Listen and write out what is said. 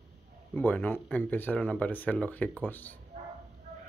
Bueno, empezaron a aparecer los geckos.